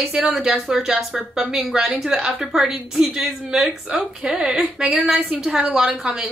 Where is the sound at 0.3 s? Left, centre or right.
Centre.